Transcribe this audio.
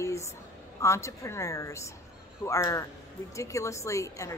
These entrepreneurs who are ridiculously energetic.